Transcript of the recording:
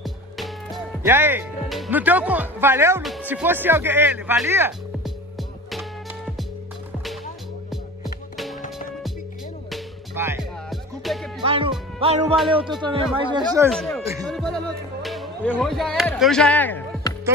E aí? No teu... Valeu? Se fosse alguém, ele, valia? Vai. Vai, não valeu o teu também, mais uma chance. Errou, já era. Então já era.